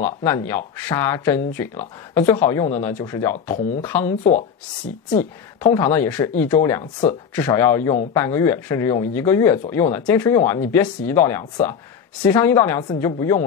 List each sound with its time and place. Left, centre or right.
0.0 s speech: centre
4.2 s speech: left
5.1 s speech: centre